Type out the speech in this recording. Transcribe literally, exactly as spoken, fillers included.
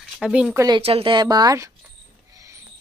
अभी इनको ले चलते हैं बाहर।